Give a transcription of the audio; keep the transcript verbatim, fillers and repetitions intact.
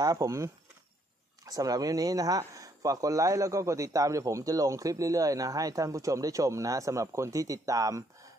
ผม สำหรับวันนี้นะฮะฝากกดไลค์แล้วก็กดติดตามเดี๋ยวผมจะลงคลิปเรื่อยๆนะให้ท่านผู้ชมได้ชมนะสำหรับคนที่ติดตาม